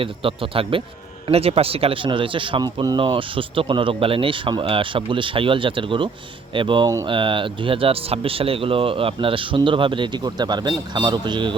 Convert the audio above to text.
তথ্য থাকবে। এখানে যে পাঁচটি কালেকশন রয়েছে সম্পূর্ণ সুস্থ, কোনো রোগবালাই নেই, সবগুলি সাইওয়াল জাতের গরু এবং 2026 সালে এগুলো আপনারা সুন্দরভাবে রেডি করতে পারবেন, খামার উপযোগী।